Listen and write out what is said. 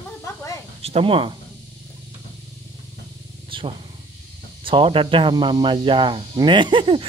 Chỉ tao mà. Chó đa đa mà mà ya nè.